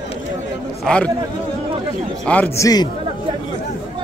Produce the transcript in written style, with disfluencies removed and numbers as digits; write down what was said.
عرض زين.